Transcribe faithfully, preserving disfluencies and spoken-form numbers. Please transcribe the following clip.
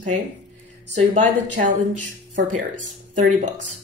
Okay? So you buy the challenge for Paris, thirty books.